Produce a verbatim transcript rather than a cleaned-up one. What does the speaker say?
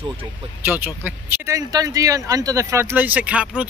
George Oakley. George Oakley. Down Dundee on, under the floodlights at Cap Road.